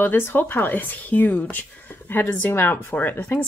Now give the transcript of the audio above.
This whole palette is huge. I had to zoom out for it. The thing's